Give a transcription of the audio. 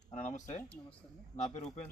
అన్న నమస్తే. నమస్తే. నా పేరు ఉపేంద్ర.